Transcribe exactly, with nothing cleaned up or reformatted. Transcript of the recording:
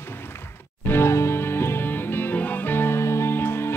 (no speech)